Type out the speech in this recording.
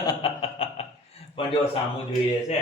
પણ જો સામું જોઈએ છે.